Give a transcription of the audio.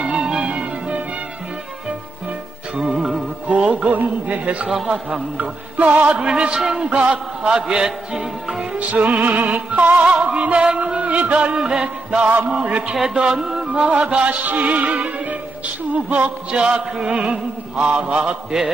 두고 본 내 사랑도 나를 생각하겠지. 승타기 냉이 달래 나물 캐던 아가씨 수복자 금박대.